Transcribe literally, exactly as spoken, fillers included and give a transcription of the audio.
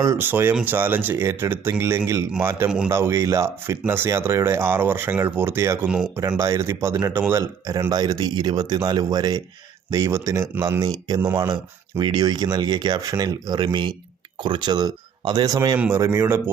സ്വയം ചാലഞ്ച് ഏറ്റെടുത്തില്ലെങ്കിൽ മാറ്റം ഉണ്ടാവുകയില്ല. ഫിറ്റ്നസ് യാത്രയുടെ ആറ് വർഷങ്ങൾ പൂർത്തിയാക്കുന്നു. രണ്ടായിരത്തി പതിനെട്ട് മുതൽ രണ്ടായിരത്തി ഇരുപത്തിനാല് വരെ. ദൈവത്തിന് നന്ദി എന്നുമാണ് വീഡിയോയ്ക്ക് നൽകിയ ക്യാപ്ഷനിൽ റിമി കുറിച്ചത്. അതേസമയം റിമിയുടെ.